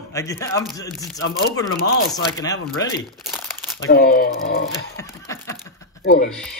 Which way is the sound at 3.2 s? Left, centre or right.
Centre.